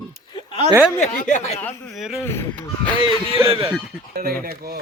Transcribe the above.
এই দিয়ে নেবেন।